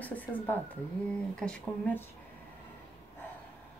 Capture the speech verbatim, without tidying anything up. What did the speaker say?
Să se zbată. E ca și cum mergi.